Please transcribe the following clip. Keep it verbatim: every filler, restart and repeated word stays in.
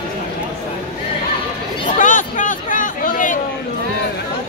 Sprawl, sprawl, sprawl. Okay.